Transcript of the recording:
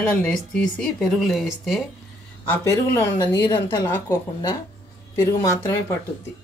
నీళ్ళల్లో వేసి తీసి పెరుగులో వేస్తే ఆ పెరుగులో ఉన్న నీరంతా లాక్కోకుండా పెరుగు మాత్రమే పట్టుద్ది.